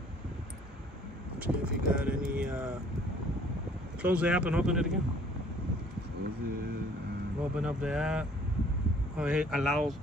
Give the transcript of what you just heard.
See if you got any. Close the app and open it again. Close it. Open up the app. Oh, it allows.